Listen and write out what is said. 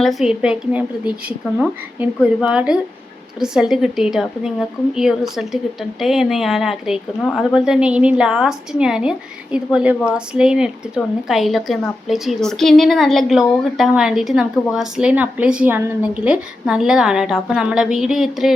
നിങ്ങളെ ഫീഡ്ബാക്ക് ഞാൻ പ്രതീക്ഷിക്കുന്നു. എനിക്കൊരുപാട് റിസൾട്ട് കിട്ടിയിട്ടോ. അപ്പോൾ നിങ്ങൾക്കും ഈ ഒരു റിസൾട്ട് കിട്ടട്ടെ എന്ന് ഞാൻ ആഗ്രഹിക്കുന്നു. അതുപോലെ തന്നെ ഇനി ലാസ്റ്റ് ഞാൻ ഇതുപോലെ വാസ്ലൈൻ എടുത്തിട്ട് ഒന്ന് കയ്യിലൊക്കെ ഒന്ന് അപ്ലൈ ചെയ്ത് കൊടുക്കും. സ്കിന്നിന് നല്ല ഗ്ലോ കിട്ടാൻ വേണ്ടിയിട്ട് നമുക്ക് വാസ്ലൈൻ അപ്ലൈ ചെയ്യുകയാണെന്നുണ്ടെങ്കിൽ നല്ലതാണ് കേട്ടോ. അപ്പോൾ നമ്മളെ വീഡിയോ ഇത്രയേ.